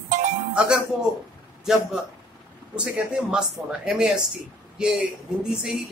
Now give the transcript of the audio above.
अगर वो जब उसे कहते हैं मस्त होना, MAST, ये हिंदी से ही।